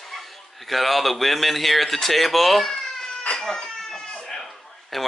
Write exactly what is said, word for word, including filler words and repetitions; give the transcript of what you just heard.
I got all the women here at the table. And we're